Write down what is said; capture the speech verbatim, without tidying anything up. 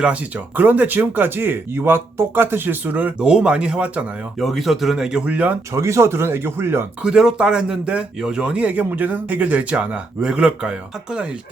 하시죠. 그런데 지금까지 이와 똑같은 실수를 너무 많이 해왔잖아요. 여기서 들은 애교 훈련, 저기서 들은 애교 훈련 그대로 따라했는데 여전히 애교 문제는 해결되지 않아. 왜 그럴까요? 학교 다닐